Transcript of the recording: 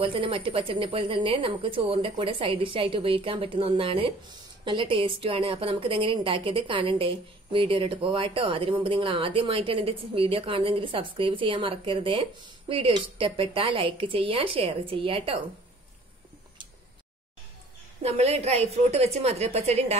അതുപോലെ തന്നെ മറ്റു പച്ചടിനെ പോലെ തന്നെ നമുക്ക് ചോറിന്റെ കൂടെ സൈഡ് ഡിഷായിട്ട് ഉപയോഗിക്കാൻ പറ്റുന്ന ഒന്നാണ്. നല്ല ടേസ്റ്റുമാണ്. അപ്പൊ നമുക്കിതെങ്ങനെ ഉണ്ടാക്കിയത് കാണണ്ടേ, വീഡിയോയിലോട്ട് പോവാട്ടോ. അതിനു മുമ്പ് നിങ്ങൾ ആദ്യമായിട്ടാണ് എന്റെ വീഡിയോ കാണുന്നെങ്കിൽ സബ്സ്ക്രൈബ് ചെയ്യാൻ മറക്കരുതേ. വീഡിയോ ഇഷ്ടപ്പെട്ടാൽ ലൈക്ക് ചെയ്യാ, ഷെയർ ചെയ്യാട്ടോ. നമ്മൾ ഡ്രൈ ഫ്രൂട്ട് വെച്ച് മധുരപ്പച്ചടി.